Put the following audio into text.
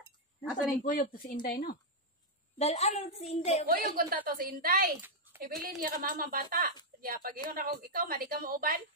Asa ning kuyog to si Inday, no? Dalaan si Inday. Kuyog kunta to si Inday. Ibilin niya ka mama bata. Ya pag ingon ako ikaw madi ka mauban.